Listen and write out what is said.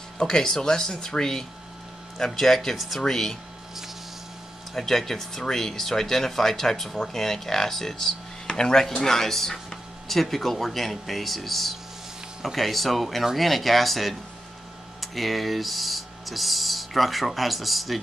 Okay, so lesson 3, objective 3 is to identify types of organic acids and recognize typical organic bases. Okay, so an organic acid is the structural, has the